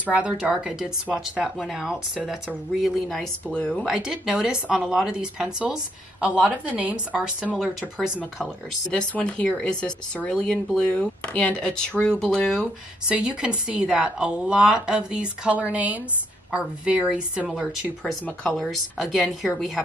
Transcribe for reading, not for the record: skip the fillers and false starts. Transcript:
It's rather dark. I did swatch that one out, so that's a really nice blue. I did notice on a lot of these pencils, a lot of the names are similar to Prismacolors. This one here is a cerulean blue and a true blue. So you can see that a lot of these color names are very similar to Prismacolors. Again, here we have